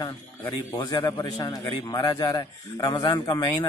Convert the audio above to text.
गरीब बहुत ज़्यादा परेशान है, गरीब मारा जा रहा है। रमज़ान का महीना।